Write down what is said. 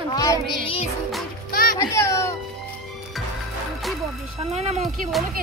Monkey Bob, noi na Monkey Bob.